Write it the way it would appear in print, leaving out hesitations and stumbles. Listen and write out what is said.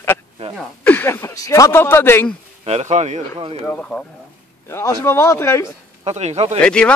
Ja. Vat op dat ding. Nee, dat gaat niet, dat gaat niet. Ja, dat gaat. Ja, als hij maar water heeft. Gaat erin, gaat erin. Heeft hij